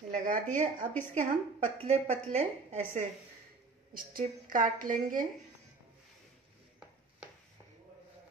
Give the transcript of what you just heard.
लगा दिए। अब इसके हम पतले पतले ऐसे स्ट्रिप काट लेंगे।